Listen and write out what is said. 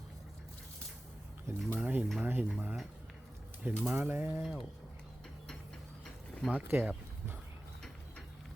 เห็นม้า เห็นม้า เห็นม้า เห็นม้าแล้ว ม้าแกบ